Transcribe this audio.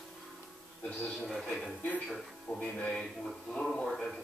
The decisions I take in the future will be made with a little more.